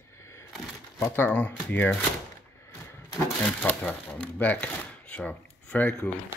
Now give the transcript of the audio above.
Patta on here and Patta on the back. So very cool.